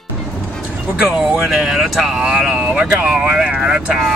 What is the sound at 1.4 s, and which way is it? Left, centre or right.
Speech, centre.